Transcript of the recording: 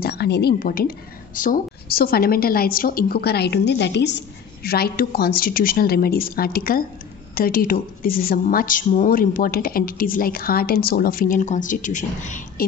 అనేది important. So fundamental రైట్స్లో ఇంకొక right ఉంది, that is right to constitutional remedies, Article 32. This is a much more important and it is like heart and soul of Indian Constitution.